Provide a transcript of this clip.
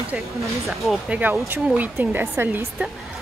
Economizar. Vou pegar o último item dessa lista.